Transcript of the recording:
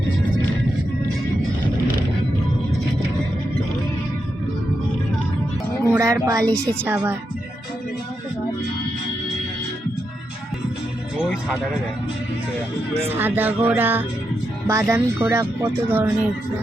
ঘোড়ার পাল এসেছে আবার। ওই সাদাটা দেখ। সাদা ঘোড়া, বাদামি ঘোড়া, কত ধরনের ঘোড়া।